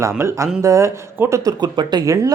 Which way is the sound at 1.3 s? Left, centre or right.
Right.